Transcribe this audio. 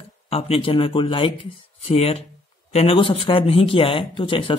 आपने चैनल को like, share, channel को सब्सक्राइब नहीं किया है तो।